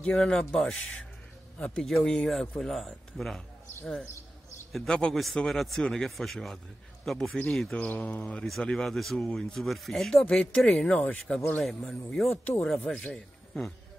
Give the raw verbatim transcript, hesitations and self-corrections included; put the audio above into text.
Givano a bascio, a pigliare a quell'altro. Bravo. Eh. E dopo questa operazione che facevate? Dopo finito risalivate su in superficie? E dopo i tre no, scapolemma noi, otto ore facevamo. Ah.